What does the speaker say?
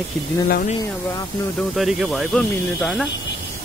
खिच्दिन लाउने अब आफ्नो दौतरिका भए पो मिल्ने त होइन।